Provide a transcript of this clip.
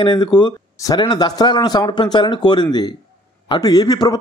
అనేందుకు సరైన దస్త్రాలను సమర్పించాలని కోరింది. అటు ఏపీ ప్రభుత్వం.